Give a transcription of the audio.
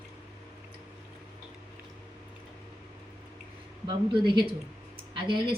বাবু তো দেখেছো আগে আগে।